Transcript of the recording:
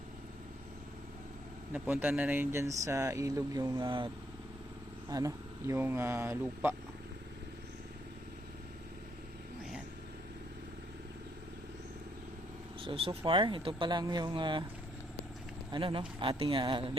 Napunta na rin dyan sa ilog yung lupa. Ayan. So far, ito pa lang yung ano, no, ating.